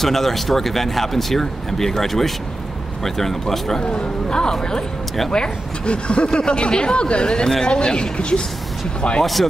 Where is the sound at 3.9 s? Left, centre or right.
Left.